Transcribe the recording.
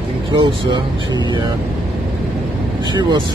Getting closer, she was.